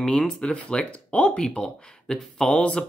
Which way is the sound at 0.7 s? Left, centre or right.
Left.